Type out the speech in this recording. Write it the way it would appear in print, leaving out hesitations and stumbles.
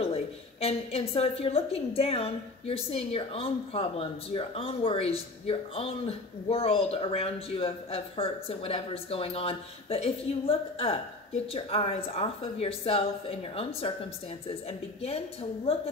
And so if you're looking down, you're seeing your own problems, your own worries, your own world around you of hurts and whatever's going on. But if you look up, get your eyes off of yourself and your own circumstances and begin to look at